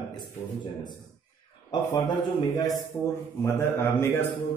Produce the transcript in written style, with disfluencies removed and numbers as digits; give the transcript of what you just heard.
Sporogenesis. अब further जो megaspore